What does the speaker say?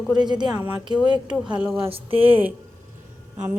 করে যদি আমাকেও একটু ভালোবাসতে, আমি।